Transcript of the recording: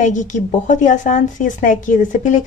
Maggi की बहुत ही आसान सी स्नैक की रेसिपी लेकर।